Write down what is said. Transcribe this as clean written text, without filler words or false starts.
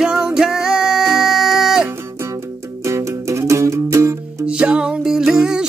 ရောင်တဲ့ရောင်ဒီလေး။